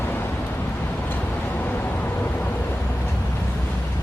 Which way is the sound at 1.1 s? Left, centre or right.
Left.